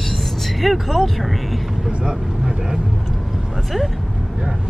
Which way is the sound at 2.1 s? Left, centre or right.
Centre.